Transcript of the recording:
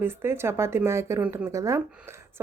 ఇస్తే చపాతీ మేకర్ ఉంటుంది కదా, సో.